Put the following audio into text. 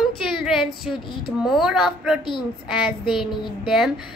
Children should eat more of proteins as they need them.